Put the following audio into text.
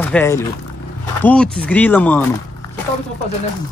Velho. Putz, grila, mano. Você sabe o que eu vou fazer, né, Bruno?